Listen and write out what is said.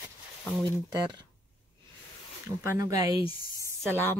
Pang winter. O paano guys? Salamat.